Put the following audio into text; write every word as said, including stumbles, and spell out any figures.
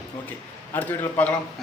Okay, அடுத்த வீடியோவில் பார்க்கலாம்.